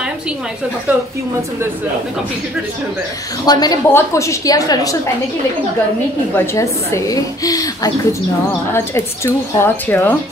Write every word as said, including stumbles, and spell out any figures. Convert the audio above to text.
I am seeing myself after a few months in this uh, completely traditional wear. और मैंने बहुत कोशिश किया ट्रेडिशनल पहनने की, लेकिन गर्मी की वजह से I could not. It's too hot here.